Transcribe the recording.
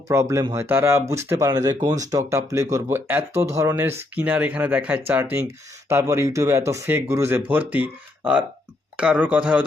Problem হয়, তারা বুঝতে পারে না যে কোন স্টকটা প্লে করব। এত ধরনের স্কিনার এখানে দেখায় চার্টিং, তারপর ইউটিউবে এত ফেক গুরুজে ভর্তি, আর কারোর কথা হয়তো।